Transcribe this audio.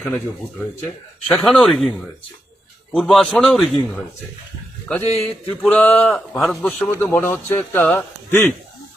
এখানে যে ভোট হয়েছে সেখানেও রিগিং হয়েছে, পূর্ব আসনেও রিগিং হয়েছে। কাজেই ত্রিপুরা ভারতবর্ষের মধ্যে মনে হচ্ছে একটা দ্বীপ।